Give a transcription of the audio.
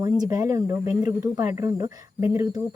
ಒಂಜಿ ಬೇಲೆ ಉಂಡು, ಬೆಂದ್ರುಗು ತೂ ಪಾಡ್ರುಂಡು, ಬೆಂದ್ರುಗು ತೂ.